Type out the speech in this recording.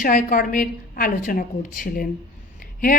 বিষয়কর্মের আলোচনা করছিলেন। হে।